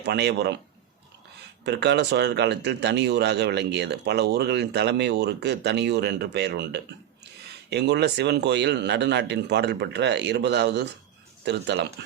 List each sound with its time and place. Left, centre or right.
0.0 s speech: right
1.6 s speech: right